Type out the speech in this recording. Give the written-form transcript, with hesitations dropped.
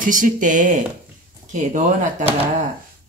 드실 때 이렇게 넣어놨다가.